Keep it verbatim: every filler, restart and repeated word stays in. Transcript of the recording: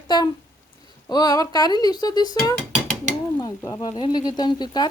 ও আবার কারি লিপসও দিছ? ও মা গো, আবার এর লেগে তো আমি কারি।